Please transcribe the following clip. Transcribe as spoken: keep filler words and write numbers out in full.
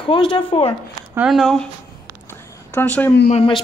What was that for? I don't know. I'm trying to show you my, my.